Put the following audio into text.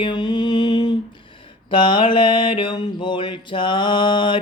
തളരുമ്പോൾ.